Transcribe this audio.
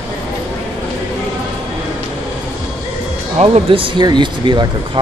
All of this here used to be like a